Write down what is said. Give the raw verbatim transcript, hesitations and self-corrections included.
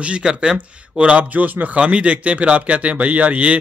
कोशिश करते हैं और आप जो उसमें खामी देखते हैं फिर आप कहते हैं भाई यार ये।